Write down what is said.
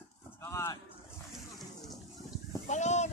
Dawaj. Balon!